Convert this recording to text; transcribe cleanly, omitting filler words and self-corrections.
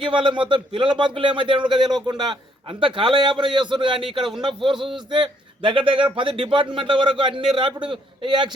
వాళ్ళ మొత్తం పిల్లల బతుకులు ఏమైతే కూడా తెలియకుండా అంత కాలయాపన చేస్తున్నారు. కానీ ఇక్కడ ఉన్న ఫోర్స్ చూస్తే దగ్గర దగ్గర 10 డిపార్ట్మెంట్ల వరకు అన్ని ర్యాపిడ్ యాక్షన్.